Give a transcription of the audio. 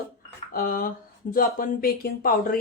जो आपण baking powder.